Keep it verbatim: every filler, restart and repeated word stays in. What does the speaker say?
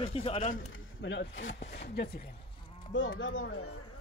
که الان من جسی خیلی. برو برو.